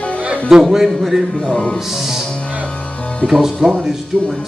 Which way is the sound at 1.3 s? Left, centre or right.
Centre.